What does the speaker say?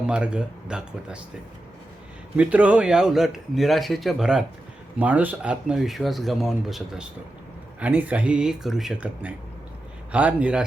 मार्ग दाखवत असते. मित्र हो, या उलट निराशेच्या भरात माणूस आत्मविश्वास गमावून बसत असतो आणि काहीही करू शकत नाही. हा निराशा.